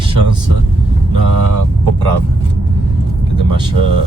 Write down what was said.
Szansę na poprawę. Kiedy masz.